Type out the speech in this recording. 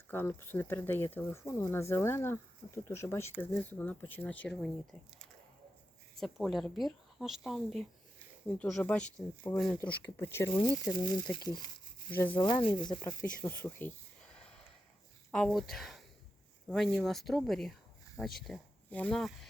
Така, ну, просто не передає телефон, вона зелена, а тут уже, бачите, знизу вона починає червоніти. Це Polar Bear на штамбі. Він теж, бачите, повинен трошки почервоніти, але він такий вже зелений, вже практично сухий. А от Vanilla Strawberry, бачите, вона.